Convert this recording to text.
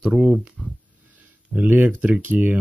труб, электрики.